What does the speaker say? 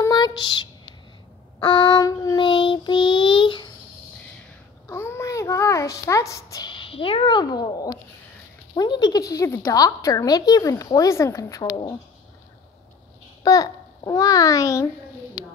Much? Maybe. Oh my gosh, that's terrible. We need to get you to the doctor, maybe even poison control. But why?